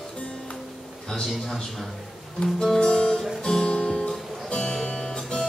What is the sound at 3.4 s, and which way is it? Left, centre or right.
Music, centre.